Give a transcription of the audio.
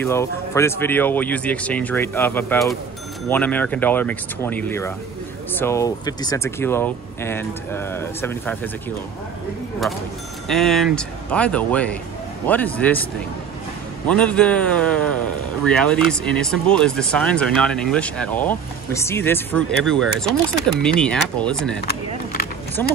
Kilo. For this video, we'll use the exchange rate of about 1 American dollar makes 20 lira. So 50 cents a kilo and 75 cents a kilo, roughly. And by the way, what is this thing? One of the realities in Istanbul is the signs are not in English at all. We see this fruit everywhere. It's almost like a mini apple, isn't it? Yeah. It's almost